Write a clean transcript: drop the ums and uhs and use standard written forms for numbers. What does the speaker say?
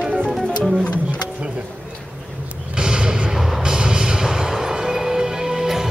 (no speech)